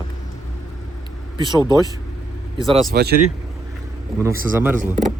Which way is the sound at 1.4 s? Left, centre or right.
Centre.